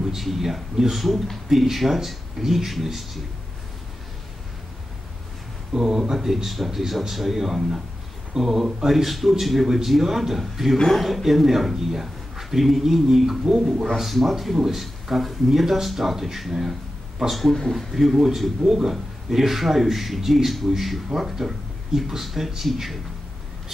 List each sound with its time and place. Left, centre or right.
0.0 s a man's voice: centre
5.7 s a man's voice: centre